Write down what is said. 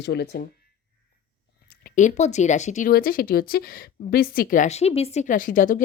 চলেছেন। এরপর যে রাশিটি রয়েছে সেটি হচ্ছে বৃশ্চিক রাশি। বৃশ্চিক রাশি জাতক।